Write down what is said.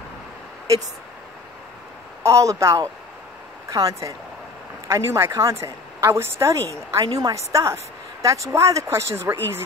It's all about content. I knew my content. I was studying. I knew my stuff. That's why the questions were easy.